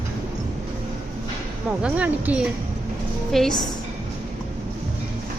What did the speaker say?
മുഖം കാണിക്കേ, ഫേസ്.